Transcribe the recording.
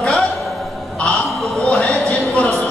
बकर, आप तो वो हैं जिनको रसूल।